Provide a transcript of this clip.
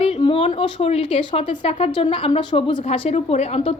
মন ও শরীরকে সতেজ রাখার জন্য আমরা সবুজ ঘাসের উপরে অন্তত।